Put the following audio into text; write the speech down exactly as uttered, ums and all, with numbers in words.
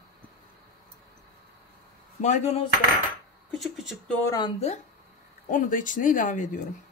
Maydanoz da küçük küçük doğrandı. Onu da içine ilave ediyorum.